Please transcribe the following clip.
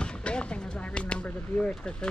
The bad thing is I remember the Buick that